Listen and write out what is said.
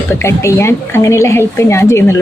Cut ചെയ്യാൻ, അങ്ങനെയുള്ള help ഞാൻ ചെയ്യുന്നുള്ളൂ.